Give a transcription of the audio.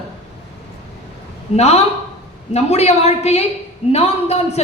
நாம் நம்முடைய வாழ்க்கையை நாம் தான்.